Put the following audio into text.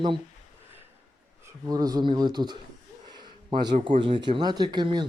Щоб ви розуміли, тут майже в кожній кімнаті камін.